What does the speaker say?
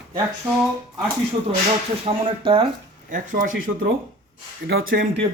180/17, এটা হচ্ছে সামনের টায়ার, 180/17। এটা হচ্ছে এমটিএফ।